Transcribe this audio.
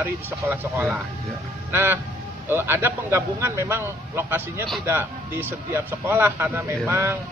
Di sekolah-sekolah. Nah, ada penggabungan, memang lokasinya tidak di setiap sekolah karena memang.